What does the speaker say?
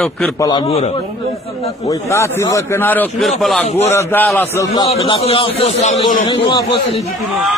O cârpă la gură. Uitați-vă că n-are o cârpă la gură, da, l-a săltat. Păi dacă eu am fost acolo, nu a fost legitimă.